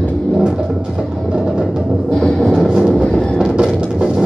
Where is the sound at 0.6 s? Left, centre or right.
Centre.